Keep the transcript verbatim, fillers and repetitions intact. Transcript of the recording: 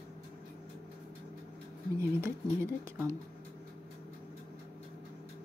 Меня видать, не видать вам?